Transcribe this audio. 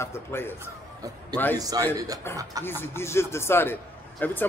After players, right? He decided. He's just decided. Every time.